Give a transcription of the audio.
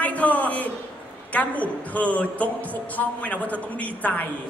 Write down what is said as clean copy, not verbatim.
เธอ แก้มบุ๋มเธอต้องท่องไว้นะว่าเธอต้องดีใจ